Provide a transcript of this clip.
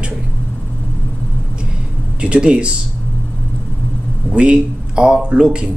Due to this, we are looking.